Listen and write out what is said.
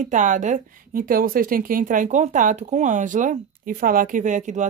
Então, vocês têm que entrar em contato com a Ângela e falar que veio aqui do